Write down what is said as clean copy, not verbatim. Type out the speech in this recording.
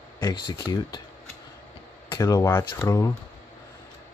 Execute. Kilowattrel.